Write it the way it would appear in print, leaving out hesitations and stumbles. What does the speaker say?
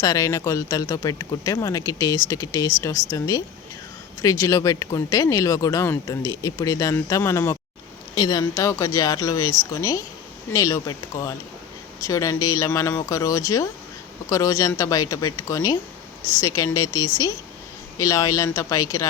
సరైన కొలతలతో పెట్టుకుంటే మనకి టేస్ట్కి టేస్ట్ వస్తుంది. ఫ్రిడ్జ్లో పెట్టుకుంటే నిల్వ కూడా ఉంటుంది. ఇప్పుడు ఇదంతా ఒక జార్లో వేసుకొని నిలువ పెట్టుకోవాలి. చూడండి, ఇలా మనం ఒక రోజంతా బయట పెట్టుకొని సెకండ్ డే తీసి ఇలా ఆయిల్ అంతా పైకి.